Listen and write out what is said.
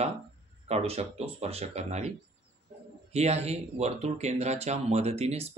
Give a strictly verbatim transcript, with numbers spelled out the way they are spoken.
काढू शकतो स्पर्श करणारी. ही आहे वर्तुळ केंद्राच्या मदतीने.